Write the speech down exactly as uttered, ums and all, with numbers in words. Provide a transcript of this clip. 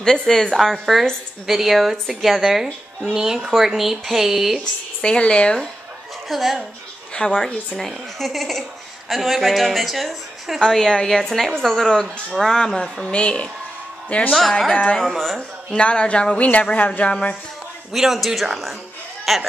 This is our first video together. Me and Courtney Page. Say hello. Hello. How are you tonight? Annoyed by dumb bitches? Oh yeah, yeah. Tonight was a little drama for me. They're shy Not our guy. drama. Not our drama. We never have drama. We don't do drama. Ever.